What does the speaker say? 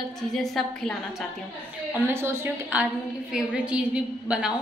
चीज़ें सब खिलाना चाहती हूँ। और मैं सोच रही हूँ कि आज मैं उनकी फेवरेट चीज़ भी बनाऊँ।